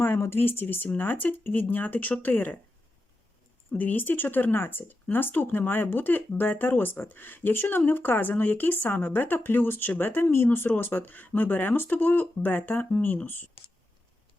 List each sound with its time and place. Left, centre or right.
0.0 s speech: left
3.7 s speech: left